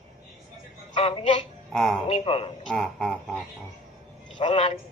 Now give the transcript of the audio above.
ആ, പിന്നെ. ആ. ഇനി പോന്നു. ആ ആ ആ ആ. ഇപ്പൊ.